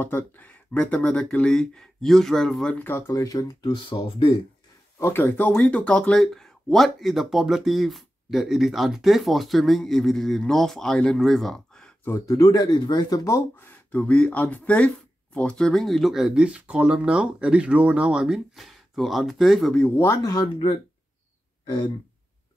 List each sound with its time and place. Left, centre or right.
0.0 s speech: left; by 2.7 s centre
2.7 s speech: left
3.1 s speech: left
3.9 s speech: left
4.9 s speech: left
5.2 s speech: left; by 11.9 s centre
12.3 s speech: left
13.2 s speech: left
13.9 s speech: centre
21.6 s a sound: left